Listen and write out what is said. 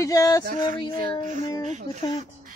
Jess, wherever you are in there, the tent.